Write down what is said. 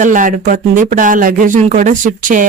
ఆడిపోతుంది. ఇప్పుడు ఆ లగేజ్ కూడా షిఫ్ట్ చేయాలి.